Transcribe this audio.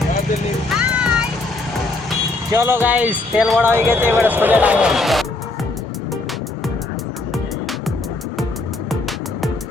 চলো গাইস, তেল ভরা হয়ে গেছে, এবারে সোজা ডায়মন্ড।